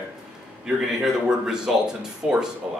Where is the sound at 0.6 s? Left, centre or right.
Centre.